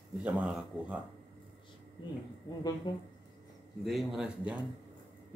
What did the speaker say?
Hindi siya makakakuha. Ang ganito. Hindi yung rice dyan.